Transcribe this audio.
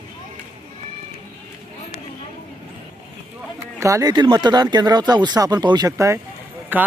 काले येथील मतदान केंद्राचा उत्साह आपण पाहू शकताय.